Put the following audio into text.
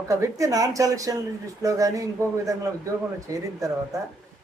ఒక వ్యక్తి non selection లిస్టులో కానీ ఇంకొక విధంగా ఉద్యోగంలో చేరిన తర్వాత.